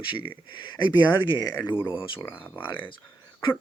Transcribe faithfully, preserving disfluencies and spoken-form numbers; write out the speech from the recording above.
ရှိတယ်။အဲ့ဘုရားသခင်ရဲ့အလိုတော်ဆိုတာဘာလဲ။ ခရစ်